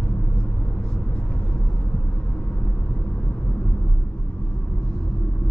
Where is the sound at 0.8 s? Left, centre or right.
Centre.